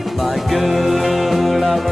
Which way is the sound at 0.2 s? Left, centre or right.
Centre.